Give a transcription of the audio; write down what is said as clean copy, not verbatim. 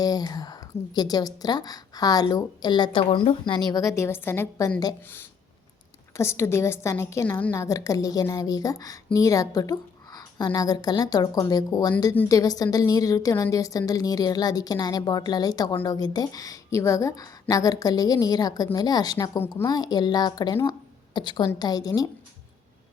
ಗೆಜ್ಜೆ ವಸ್ತ್ರ, ಹಾಲು ಎಲ್ಲ ತಗೊಂಡು ನಾನಿವಾಗ ದೇವಸ್ಥಾನಕ್ಕೆ ಬಂದೆ. ಫಸ್ಟು ದೇವಸ್ಥಾನಕ್ಕೆ ನಾನು ನಾಗರಕಲ್ಲಿಗೆ ನಾವೀಗ ನೀರು ಹಾಕ್ಬಿಟ್ಟು ನಾಗರಕಲ್ಲನ್ನ ತೊಳ್ಕೊಬೇಕು. ಒಂದೊಂದು ದೇವಸ್ಥಾನದಲ್ಲಿ ನೀರಿರುತ್ತೆ, ಒಂದೊಂದು ದೇವಸ್ಥಾನದಲ್ಲಿ ನೀರಿರಲ್ಲ. ಅದಕ್ಕೆ ನಾನೇ ಬಾಟ್ಲಲ್ಲಿ ತೊಗೊಂಡೋಗಿದ್ದೆ. ಇವಾಗ ನಾಗರಕಲ್ಲಿಗೆ ನೀರು ಹಾಕಿದ್ಮೇಲೆ ಅರಿಶಿನ ಕುಂಕುಮ ಎಲ್ಲ ಕಡೆಯೂ ಹಚ್ಕೊತಾ ಇದ್ದೀನಿ.